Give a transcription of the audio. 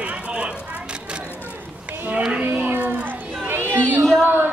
저는 2열.